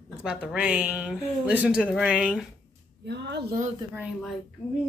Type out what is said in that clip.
It's about the rain. Listen to the rain. Y'all, I love the rain. Like,